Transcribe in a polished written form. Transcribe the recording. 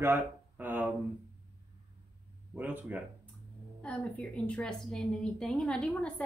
Got. What else we got? If you're interested in anything, and I do want to say